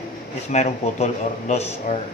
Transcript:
is mayroong putol or loose or.